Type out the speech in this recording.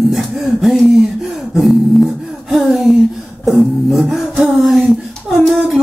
Hi, hi, hi, I'm.